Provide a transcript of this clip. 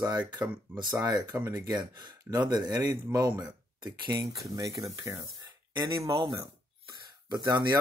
Messiah coming again. Know that any moment the king could make an appearance. Any moment. But on the